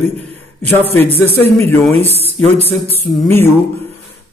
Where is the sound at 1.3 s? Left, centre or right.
Centre.